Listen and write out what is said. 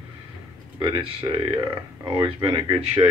But it's always been a good shape.